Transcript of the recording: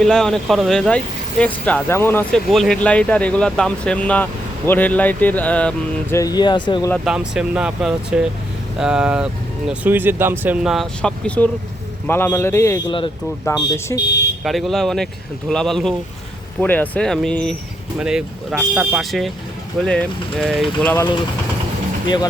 মিলায় অনেক খরচ হয়ে যায় এক্সট্রা। যেমন হচ্ছে গোল হেডলাইট আর এগুলোর দাম সেম না, গোল হেডলাইটের যে ইয়ে আছে ওগুলোর দাম সেম না, আপনার হচ্ছে সুইচের দাম সেম না, সব কিছুর মালামালেরই এগুলার একটু দাম বেশি। গাড়িগুলো অনেক ধুলাবালু পড়ে আছে। আমি মানে রাস্তার পাশে বলে এই ধুলাবালুর ইয়ে করা।